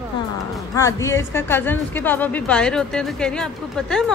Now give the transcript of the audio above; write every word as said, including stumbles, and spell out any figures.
हाँ हाँ दी है इसका कज़न, उसके पापा भी बाहर होते हैं, तो कह रही है आपको पता है।